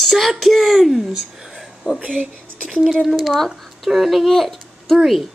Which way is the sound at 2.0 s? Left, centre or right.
Right.